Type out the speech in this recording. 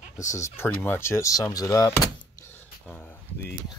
This is pretty much it, sums it up. The